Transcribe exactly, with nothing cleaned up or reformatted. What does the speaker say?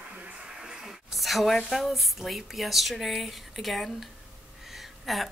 So I fell asleep yesterday again at